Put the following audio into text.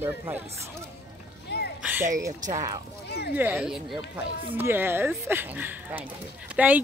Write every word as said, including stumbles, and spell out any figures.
Their place. Stay a child. Yes. Stay in your place. Yes. And thank you. Thank